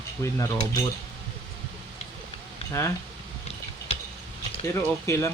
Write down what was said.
McQueen na robot. Ha? Pero okay lang.